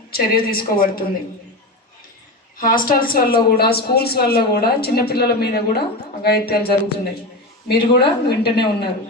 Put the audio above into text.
చర్య తీసుకోబడుతుంది. హాస్టల్స్లలో కూడా, స్కూల్స్లలో కూడా చిన్నపిల్లల మీద కూడా అఘాయిత్యాలు జరుగుతున్నాయి. మీరు కూడా వింటూనే ఉన్నారు.